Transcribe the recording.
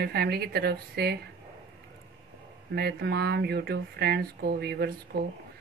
मेरी फैमिली की तरफ से मेरे तमाम यूट्यूब फ्रेंड्स को, व्यूअर्स को।